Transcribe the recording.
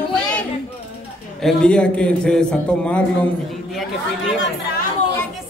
El día que se desató Marlon. El día que fui libre.